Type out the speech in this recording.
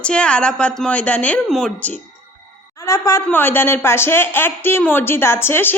আরাফাত ময়দানের মসজিদ। আরাফাত ময়দানের পাশে একটি মসজিদ আছে।